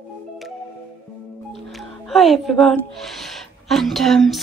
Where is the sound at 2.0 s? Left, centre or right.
Centre.